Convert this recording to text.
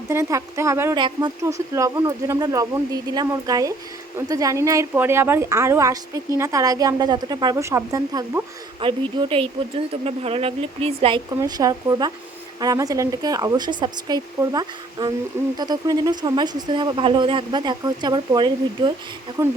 সাবধানে থাকতে হবে। আর ওর একমাত্র ওষুধ লবণ, ওর জন্য আমরা লবণ দিয়ে দিলাম ওর গায়ে। তো জানি না এর পরে আবার আরও আসবে কি না, তার আগে আমরা যতটা পারবো সাবধান থাকবো। আর ভিডিওটা এই পর্যন্ত। তোমরা ভালো লাগলে please like, comment, share করবা, আর আমার চ্যানেলটাকে অবশ্যই সাবস্ক্রাইব করবা। ততক্ষণের জন্য সবাই সুস্থ থাকবা, ভালো থাকবা। দেখা হচ্ছে আবার পরের ভিডিওয়। এখন।